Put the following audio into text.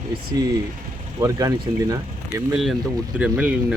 SC వర్గానికి చెందిన MLA అంతా ఇద్దరు ఎమ్మెల్యేలు.